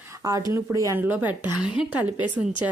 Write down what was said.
వాటిని ఇప్పుడు ఎండలో పెట్టాలి, కలిపేసి ఉంచాను.